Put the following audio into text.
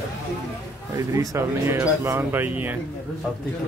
इदरीस साहब नहीं है, अरसलान भाई हैं।